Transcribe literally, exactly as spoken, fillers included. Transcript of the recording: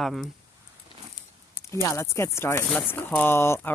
Um, yeah, let's get started. Let's call our